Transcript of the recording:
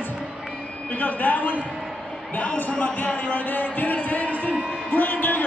Because that was from my daddy right there, Dennis Anderson, Grave Digger.